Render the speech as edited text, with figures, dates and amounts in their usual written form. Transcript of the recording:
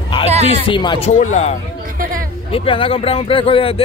Altísima, chola. Lipe, anda a comprar un fresco de